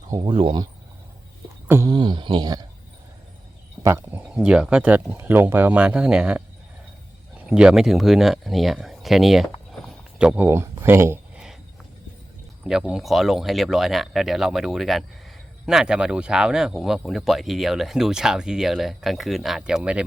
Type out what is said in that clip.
โหหลวม นี่ฮะ ปักเหยื่อก็จะลงไปประมาณเท่านี้ฮะ เหยื่อไม่ถึงพื้นนะนี่ฮะแค่นี้เอง จบครับผม เดี๋ยวผมขอลงให้เรียบร้อยนะฮะแล้วเดี๋ยวเรามาดูด้วยกัน น่าจะมาดูเช้านะ ผมว่าผมจะปล่อยทีเดียวเลย ดูเช้าทีเดียวเลย กลางคืนอาจจะไม่ได้